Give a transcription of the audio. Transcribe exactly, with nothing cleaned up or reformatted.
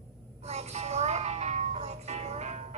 Lexmore, Lexmore.